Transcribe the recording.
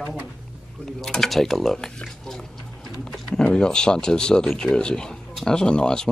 Let's take a look. Here we got Santos other jersey. That's a nice one.